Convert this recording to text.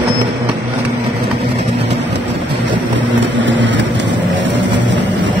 (no speech)